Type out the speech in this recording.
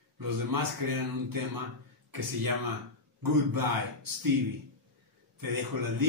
Los demás crean un tema que se llama Goodbye, Stevie. Te dejo las